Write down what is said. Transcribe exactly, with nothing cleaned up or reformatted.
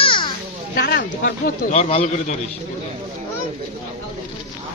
দাঁড়াও, ধরবো তো। ধর, ভালো করে ধরিস।